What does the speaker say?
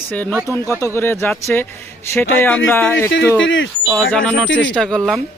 নতুন কত করে যাচ্ছে সেটাই আমরা একটু জানানোর চেষ্টা করলাম।